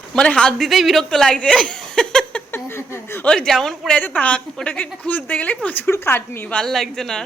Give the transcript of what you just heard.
মানে হাত দিতেই বিরক্ত লাগছে। ওর যেমন পড়ে আছে থাক, ওটাকে খুলতে গেলে প্রচুর খাটনি, ভাল লাগছে না।